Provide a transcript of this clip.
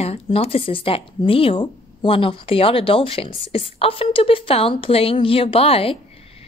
Notices that Neo, one of the other dolphins, is often to be found playing nearby.